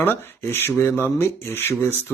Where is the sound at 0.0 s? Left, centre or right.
Left.